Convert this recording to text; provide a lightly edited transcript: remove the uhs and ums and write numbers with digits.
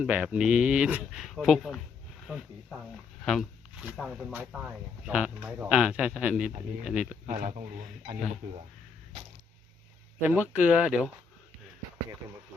แบบนี้ ต้นนี้ต้นสีตัง ครับ สีตังเป็นไม้ใต้ไงดอกเป็นไม้ดอก ใช่ใช่อันนี้ อันนี้ อันนี้ เราต้องรู้อันนี้มะเกลือ แต่มะเกลือเดี๋ยว เนี่ยเป็นมะเกลือ